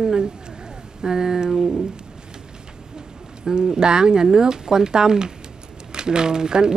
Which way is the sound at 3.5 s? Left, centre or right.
Centre.